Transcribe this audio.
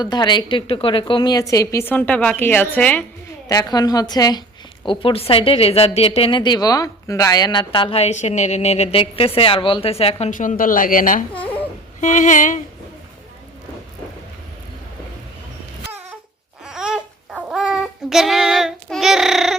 ধারে একটু একটু করে কমিয়েছে, এই পিছনটা বাকি আছে। তো এখন হচ্ছে উপর সাইডে রেজার দিয়ে টেনে দিব। রায়ান আর তালহা এসে নেড়ে নেড়ে দেখতেছে আর বলতেছে এখন সুন্দর লাগে না। হ্যাঁ হ্যাঁ।